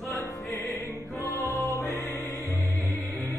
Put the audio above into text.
A thing going.